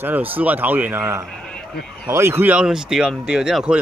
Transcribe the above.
这就世外桃源啊啦！我伊开了是对啊，毋对，这有可能。